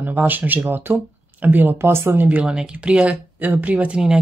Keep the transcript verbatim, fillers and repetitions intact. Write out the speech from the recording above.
U vašem životu, bilo poslovni, bilo neki prija, privatni,